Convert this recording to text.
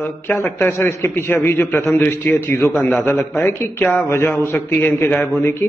क्या लगता है सर, इसके पीछे अभी जो प्रथम दृष्टि चीजों का अंदाजा लग पाया कि क्या वजह हो सकती है इनके गायब होने की?